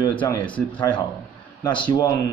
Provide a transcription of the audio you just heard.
觉得这样也是不太好。那希望。